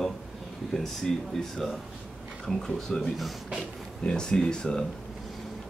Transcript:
You can see it's come closer a bit now. You can see it's.